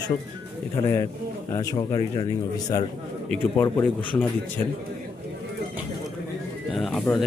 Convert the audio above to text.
এখানে সহকারী returning officer একটু পরপরই ঘোষণা দিচ্ছেন। আপনারা।